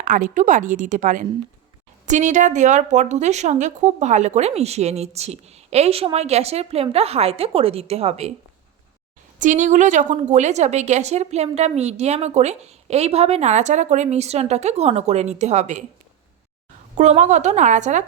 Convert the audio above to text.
আরেকটু বাড়িয়ে দিতে পারেন। চিনিটা দেওয়ার পর দুধের সঙ্গে খুব ভালো করে মিশিয়ে নিচ্ছি। এই সময় গ্যাসের ফ্লেমটা হাইতে করে দিতে হবে। চিনিগুলো যখন গলে যাবে, গ্যাসের ফ্লেমটা মিডিয়ামে করে এইভাবে নাড়াচাড়া করে মিশ্রণটাকে ঘন করে নিতে হবে। ক্রমাগত নাড়াচাড়া।